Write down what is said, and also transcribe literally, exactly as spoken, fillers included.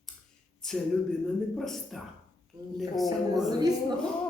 Це людина непроста. Лев Самойлович. Звісно.